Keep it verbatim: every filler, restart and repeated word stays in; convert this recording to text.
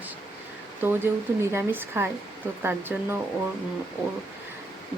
তো ও যেহেতু নিরামিষ খায়, তো তার জন্য ওর ওর।